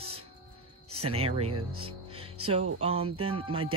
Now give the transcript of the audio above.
Scenarios. So, then my dad.